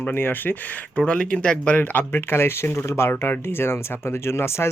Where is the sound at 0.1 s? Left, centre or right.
Left.